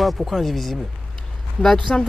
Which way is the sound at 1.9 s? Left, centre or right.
Left.